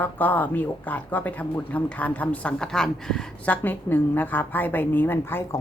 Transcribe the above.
ก็มีโอกาสก็ไปทำบุญทำทานทำสังฆทานสักนิดหนึ่งนะคะไพ่ใบนี้มันไพ่ของ